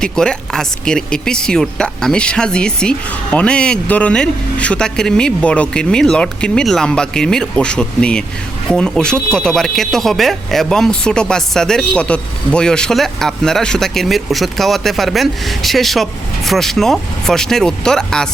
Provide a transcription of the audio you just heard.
করে আজকের এপিসোডটা আমি সাজিয়েছি অনেক ধরনের সুতাকৃমি, বড় কৃমি, লট কৃমি, লম্বা কৃমির ওষুধ নিয়ে। কোন ওষুধ কতবার খেতে হবে এবং ছোটো বাচ্চাদের কত বয়স হলে আপনারা সুতাকৃমির ওষুধ খাওয়াতে পারবেন, সেসব প্রশ্নের উত্তর আজ।